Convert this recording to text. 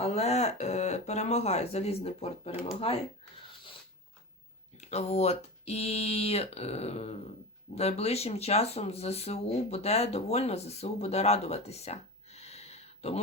Але перемагає, залізний порт перемагає. Вот. І найближчим часом ЗСУ буде довольно, ЗСУ буде радуватися. Тому